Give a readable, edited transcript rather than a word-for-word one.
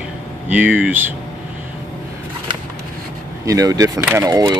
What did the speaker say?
use, you know, different kind of oil.